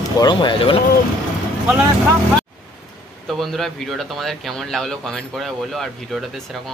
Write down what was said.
গরম হয়ে আছে বলো। তো বন্ধুরা, ভিডিওটা তোমাদের কেমন লাগলো কমেন্ট করে বলো। আর ভিডিওটাতে সেরকম।